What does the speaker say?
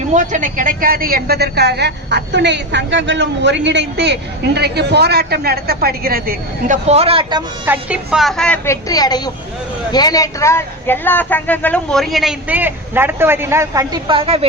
விமோசனம் கிடைக்காது என்பதற்காக அத்துணை சங்கங்களும் ஒருங்கிணைந்து இன்றைக்கு போராட்டம் நடத்தப்படுகிறது. இந்த போராட்டம் கண்டிப்பாக வெற்றி அடையும். ஏனென்றால் எல்லா சங்கங்களும் ஒருங்கிணைந்து நடத்துவதனால் கண்டிப்பாக.